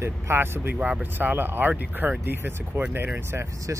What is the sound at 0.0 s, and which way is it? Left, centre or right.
Speech, right.